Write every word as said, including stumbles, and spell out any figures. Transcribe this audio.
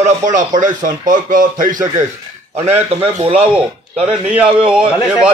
પણ આપણે સંપર્ક થઈ શકે છે અને તમે બોલાવો ત્યારે નહીં આવ્યો હોય એ વાત.